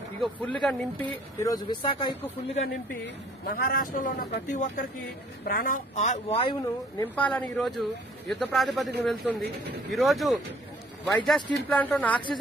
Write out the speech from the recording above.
ఇగో full గా నింపి, ఈరోజు విశాఖ ఉక్కు ఫుల్ గా నింపి మహారాష్ట్రలో ఉన్న ప్రతి ఒక్కరికి ప్రాణ వాయువును నింపాలని ఈరోజు యుద్ధ ప్రాతిపదికన వెళ్తుంది. ఈరోజు వైజాగ్ స్టీల్ ప్లాంట్ ఉన్న ఆక్సిజన్.